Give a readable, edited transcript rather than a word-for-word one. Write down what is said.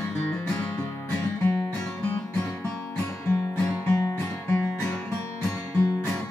(no speech)